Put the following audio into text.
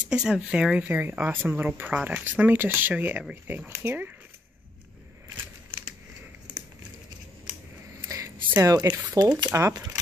This is a very, very awesome little product. Let me just show you everything here. So it folds up.